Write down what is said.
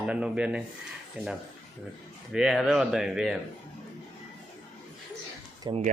નન્નુ બેને એના વેહ હતો તમે વેહ, કેમ કે.